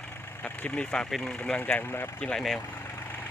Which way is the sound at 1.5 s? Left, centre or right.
Left.